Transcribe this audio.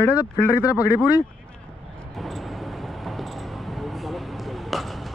तो फील्डर की तरह पकड़ी पूरी।